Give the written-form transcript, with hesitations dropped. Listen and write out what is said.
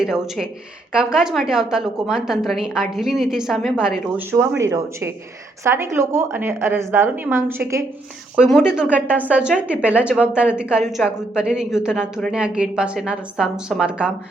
રહ્યો છે. કામકાજ માટે આવતા લોકોમાં તંત્રની આ ઢીલી નીતિ સામે ભારે રોષ જોવા મળી રહ્યો છે. સ્થાનિક લોકો અને અરજદારોની માંગ છે કે કોઈ મોટી દુર્ઘટના સર્જાય તે પહેલા જવાબદાર અધિકારીઓ જાગૃત બનીને યુદ્ધના ધોરણે આ ગેટ પાસેના રસ્તાનું સમારકામ.